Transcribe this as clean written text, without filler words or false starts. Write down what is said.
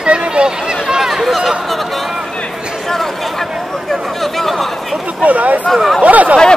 손 뜯고 나이스. 멀어져.